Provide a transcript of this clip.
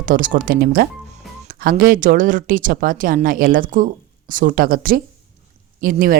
ತೋರಿಸ್ಕೊಡ್ತೀನಿ ನಿಮ್ಗೆ. ಹಾಗೆ ಜೋಳದ ರೊಟ್ಟಿ, ಚಪಾತಿ, ಅನ್ನ ಎಲ್ಲದಕ್ಕೂ ಸೂಟ್ ಆಗತ್ತೆ ರೀ ಇದು. ನೀವು.